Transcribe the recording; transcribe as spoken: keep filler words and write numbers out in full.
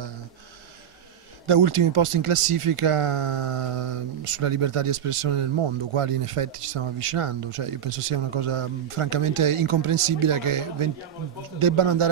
Da ultimi posti in classifica sulla libertà di espressione nel mondo, quali in effetti ci stiamo avvicinando. Cioè, io penso sia una cosa francamente incomprensibile che debbano andare.